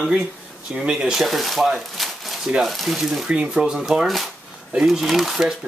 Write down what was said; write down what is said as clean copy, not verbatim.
Hungry? So you're making a shepherd's pie. So you got peaches and cream frozen corn. I usually use fresh